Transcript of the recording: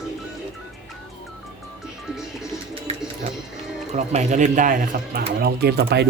ครับ Clockman ก็เล่นได้นะครับมาลองเกมต่อไปดู